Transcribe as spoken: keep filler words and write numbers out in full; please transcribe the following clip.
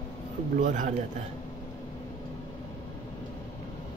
और ब्लोअर हार जाता है।